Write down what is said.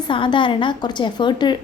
സാധാരണ കുറച്ച് എഫേർട്ട്.